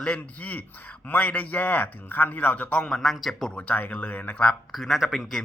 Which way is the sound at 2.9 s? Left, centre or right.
Centre.